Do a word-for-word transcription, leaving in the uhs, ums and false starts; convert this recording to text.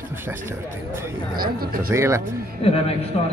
Most ez történt, így alakult az élet. Remek start.